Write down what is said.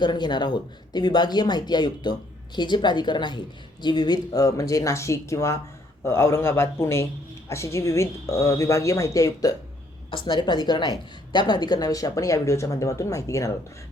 घेणार आहोत ते विभागीय माहिती आयुक्त हे जे प्राधिकरण आहे, जी विविध म्हणजे नाशिक किंवा औरंगाबाद, पुणे अशी जी विविध विभागीय माहिती आयुक्त असणारे प्राधिकरण आहे, त्या प्राधिकरणाविषयी आपण या व्हिडिओच्या माध्यमातून माहिती घेणार आहोत.